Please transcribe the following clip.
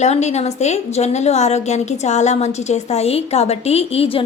Hello అండి, నమస్తే. జొన్నలు ఆరోగ్యానికి చాలా మంచి చేస్తాయి కాబట్టి ఈ జొన్న